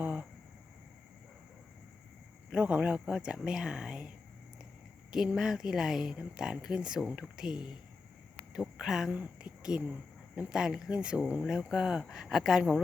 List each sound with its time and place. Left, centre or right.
0.0 s a sound: centre
2.5 s speech: centre
5.1 s speech: centre
9.1 s speech: centre